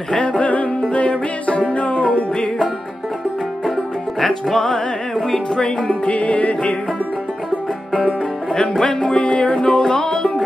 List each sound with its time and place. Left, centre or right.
0.1 s music: left
0.4 s music: left
4.2 s music: centre
6.0 s music: left
8.8 s music: left
9.7 s music: left